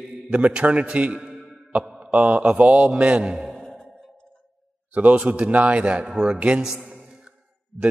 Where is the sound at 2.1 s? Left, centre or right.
Right.